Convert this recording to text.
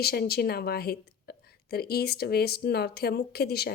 दिशांची नावं आहेत. तर east, waste, north ह्या मुख्य दिशा.